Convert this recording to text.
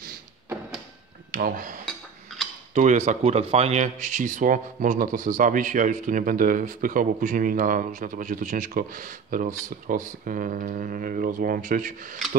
O. Tu jest akurat fajnie, ścisło, można to sobie zabić. Ja już tu nie będę wpychał, bo później mi na luźno to będzie to ciężko rozłączyć. To